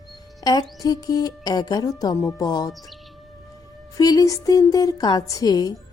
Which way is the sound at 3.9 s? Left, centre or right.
Centre.